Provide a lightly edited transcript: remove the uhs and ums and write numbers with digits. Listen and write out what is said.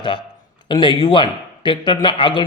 હતા અને યુવાન ટ્રેક્ટરના આગળ.